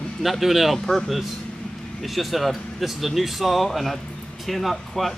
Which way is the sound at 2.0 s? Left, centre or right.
Centre.